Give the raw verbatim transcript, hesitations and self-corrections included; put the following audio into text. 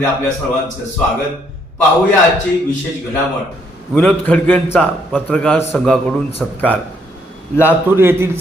आपल्या सर्वांचं स्वागत. पाहूया आजची विशेष घडामोड. विनोद खडकेंचा पत्रकार संघाकडून सत्कार. लातूर येथील.